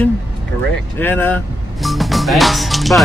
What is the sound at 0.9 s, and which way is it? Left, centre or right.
Music, centre.